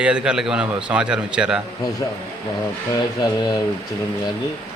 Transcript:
అధికారులకు ఏమైనా సమాచారం ఇచ్చారా? పై ఇచ్చినాం కానీ.